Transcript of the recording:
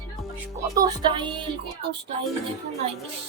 কত স্টাইল, কত স্টাইল, দেখো না, ইস।